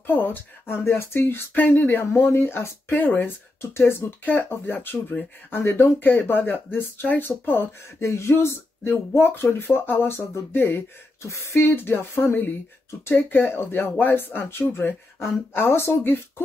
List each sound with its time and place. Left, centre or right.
0.0 s speech: left
1.5 s speech: left
11.2 s speech: left
11.7 s speech: left